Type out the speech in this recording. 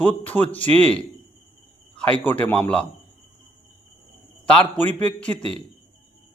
তথ্য চেয়ে হাইকোর্টে মামলা। তার পরিপ্রেক্ষিতে।